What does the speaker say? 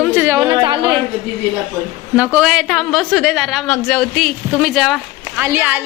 तुमचं जेवण चालू आहे. दीदीला पण. नको काय, थांब, बसू दे जरा, मग जेवती. तुम्ही जेवा. आली आली.